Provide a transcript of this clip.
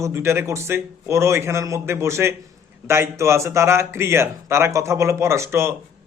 দুইটারে করছে। ওরও এখানের মধ্যে বসে দায়িত্ব আছে, তারা ক্রিয়ার, তারা কথা বলে পররাষ্ট্র।